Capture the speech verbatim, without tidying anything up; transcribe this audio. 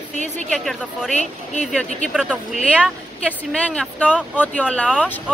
Ανθίζει και κερδοφορεί η ιδιωτική πρωτοβουλία και σημαίνει αυτό ότι ο λαός.